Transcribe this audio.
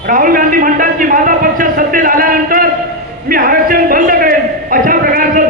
राहुल गांधी म्हणतात की माझा पक्ष सत्तेत आल्यानंतर मी आरक्षण बंद करेन, अशा प्रकारचं.